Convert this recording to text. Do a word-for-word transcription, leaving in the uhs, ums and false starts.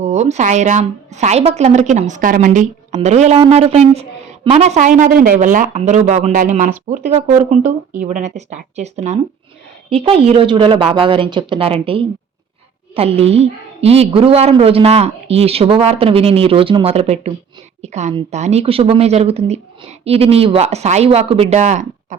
ఓం సాయిరామ్. సాయి భక్తులందరికీ నమస్కారం అండి. అందరూ ఎలా ఉన్నారు ఫ్రెండ్స్? మన సాయినాథుని దయ వల్ల అందరూ బాగుండాలని మనస్ఫూర్తిగా కోరుకుంటూ ఈ వీడియోనైతే స్టార్ట్ చేస్తున్నాను. ఇక ఈ రోజు వీడియోలో బాబాగారు ఏం చెప్తున్నారంటే, తల్లి, ఈ గురువారం రోజున ఈ శుభవార్తను విని నీ రోజును మొదలుపెట్టు. ఇక అంతా నీకు శుభమే జరుగుతుంది. ఇది నీ వా సాయి వాకు బిడ్డ.